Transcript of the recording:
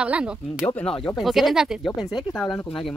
Hablando. Yo pensé. ¿O qué pensaste? Yo pensé que estaba hablando con alguien.